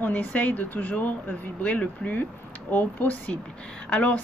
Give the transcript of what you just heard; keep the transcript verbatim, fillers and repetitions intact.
On essaye de toujours vibrer le plus haut possible. Alors,